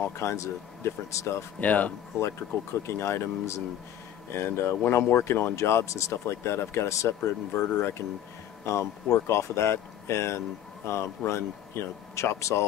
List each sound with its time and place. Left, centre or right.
0.0 s speech: left
1.6 s speech: left
2.9 s speech: left
4.3 s speech: left